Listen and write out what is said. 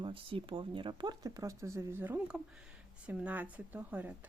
Всі повні рапорти просто за візерунком 17-го рядка.